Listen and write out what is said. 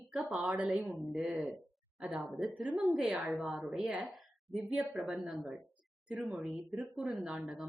பாடலை உண்டு. அதாவது திருமங்கை ஆழ்வாருடைய திவ்ய பிரபந்தங்கள் திருமொழி, திருக்குறுந்தாண்டகம்,